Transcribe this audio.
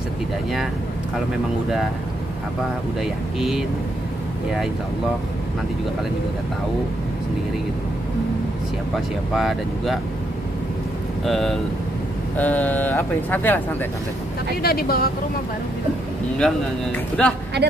Setidaknya kalau memang udah yakin ya, insya Allah nanti juga kalian juga udah tahu sendiri gitu loh siapa-siapa, dan juga apa ya, santai lah, santai, santai. Tapi udah dibawa ke rumah baru? Enggak. Udah. Ada.